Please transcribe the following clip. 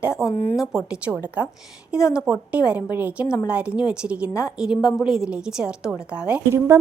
ഒന്ന് പൊട്ടിച്ചു കൊടുക്കാം. ഇതൊന്ന് പൊട്ടി വരുമ്പോഴേക്കും നമ്മൾ അരിഞ്ഞു വെച്ചിരിക്കുന്ന ഇരുമ്പമ്പുളി ഇതിലേക്ക് ചേർത്ത് കൊടുക്കാവേ.